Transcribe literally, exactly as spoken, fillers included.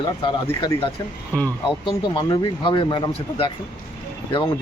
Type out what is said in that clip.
তার আধিকারিক আছেন, হুম। অত্যন্ত মানবিকভাবে ম্যাডাম সেটা দেখেন এবং।